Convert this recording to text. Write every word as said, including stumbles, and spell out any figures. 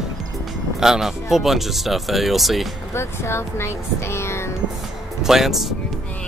I don't know, a whole bunch of stuff that you'll see. A bookshelf, nightstands, plants.